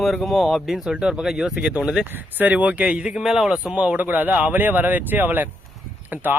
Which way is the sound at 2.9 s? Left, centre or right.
Right.